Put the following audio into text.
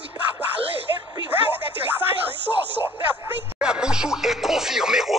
Pa pale. It be rather that you're silent. They'll think Bouch ou e konfime.